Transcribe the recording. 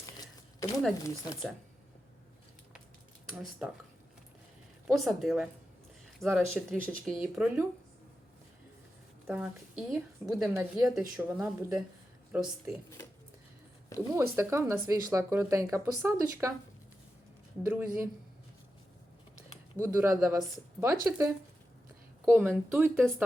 Тому надіюсь на це. Ось так. Посадили. Зараз ще трішечки її пролю. Так, і будемо надіятися, що вона буде рости. Тому ось така в нас вийшла коротенька посадочка, друзі. Буду рада вас бачити. Коментуйте, ставте.